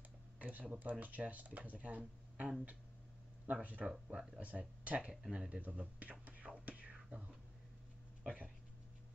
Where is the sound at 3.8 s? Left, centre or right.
Centre.